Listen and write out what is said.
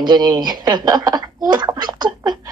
완전히.